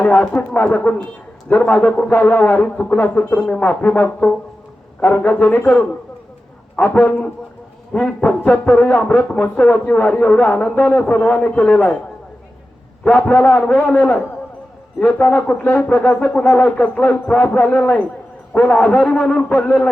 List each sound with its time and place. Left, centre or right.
0.0 s speech: centre
13.1 s speech: centre